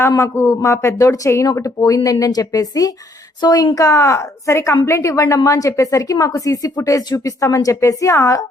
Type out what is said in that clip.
మాకు మా పెద్దోడు చైన్ ఒకటి పోయిందండి అని చెప్పేసి. సో ఇంకా సరే కంప్లైంట్ ఇవ్వండి అమ్మా అని చెప్పేసరికి మాకు సీసీ ఫుటేజ్ చూపిస్తామని చెప్పేసి.